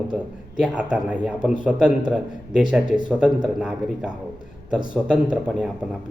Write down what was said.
होतं, ते आता नाही. आपण स्वतंत्र देशाचे स्वतंत्र नागरिक आहोत, तर स्वतंत्रपणे आपण आपली.